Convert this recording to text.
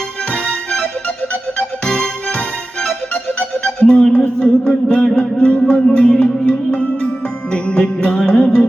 മനസ്സുകൊണ്ടടുത്തു വന്നിരിക്കും നിന്റെ കനവ്.